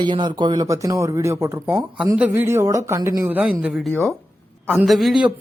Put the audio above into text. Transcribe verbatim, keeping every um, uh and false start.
ஐயனார் கோவிலை பற்றின ஒரு வீடியோ போட்டிருப்போம். அந்த வீடியோவோட கண்டினியூ தான் இந்த வீடியோ. அந்த வீடியோ.